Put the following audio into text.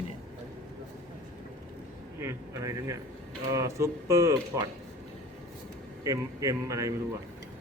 อะไรนะเนี่ย Super Port MM อะไรไม่รู้อ่ะ